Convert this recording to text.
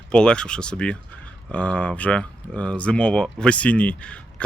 Полегшивши собі вже зимово-весінній.